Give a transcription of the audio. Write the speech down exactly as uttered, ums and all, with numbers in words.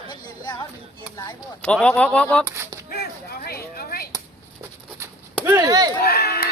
ออกออกออกออกออก